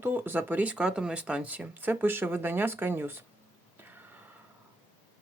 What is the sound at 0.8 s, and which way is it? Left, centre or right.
Speech, centre.